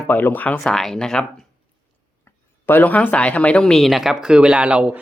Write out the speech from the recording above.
ปล่อยลมค้างสายนะครับ ปล่อยลมค้างสายทำไมต้องมีนะครับ คือเวลาเรา